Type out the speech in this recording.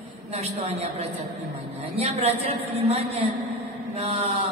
На что они обратят внимание? Они обратят внимание на